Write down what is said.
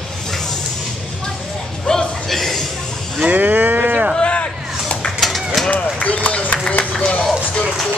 Yeah. Good lift for Roosevelt. Let's go to